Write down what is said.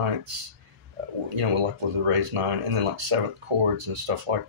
Ninths, you know, like with the raised nine, and then like seventh chords and stuff like